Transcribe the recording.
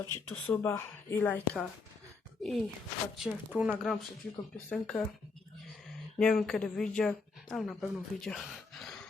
Zostawcie tu suba i lajka. I patrzcie, tu nagram przed chwilką piosenkę. Nie wiem, kiedy wyjdzie, ale na pewno wyjdzie.